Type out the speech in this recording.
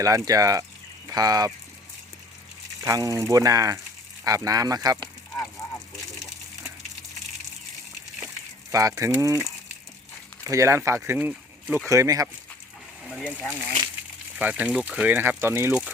ร้านจะพา พังบัวนาอาบน้ำนะครับ ฝากถึง พยาร้านฝากถึงลูกเขยไหมครับ มาเลี้ยงช้างน้อย ฝากถึงลูกเขยนะครับ ตอนนี้ลูก